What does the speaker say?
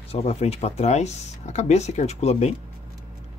Só pra frente e pra trás. A cabeça que articula bem.